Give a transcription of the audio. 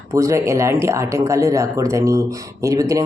పూజలో ఎలాంటి ఆటంకాలు రాకూడదని, నిర్విఘ్నంగా.